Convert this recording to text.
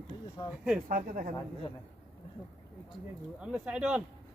স্যারকে দেখেন পিছনে। কি দেখবো? আপনি সাইড হন।